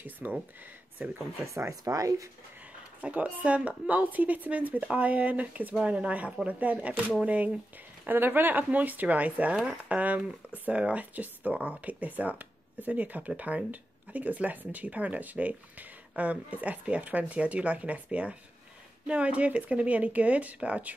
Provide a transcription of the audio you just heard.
Too small, so we've gone for a size 5. I got some multivitamins with iron because Ryan and I have one of them every morning. And then I've run out of moisturiser, so I just thought I'll pick this up. It's only a couple of pound. I think it was less than £2 actually. It's SPF 20. I do like an SPF. No idea if it's going to be any good, but I'll